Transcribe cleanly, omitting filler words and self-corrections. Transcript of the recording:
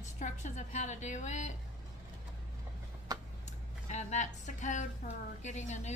Instructions of how to do it. And that's the code for getting a new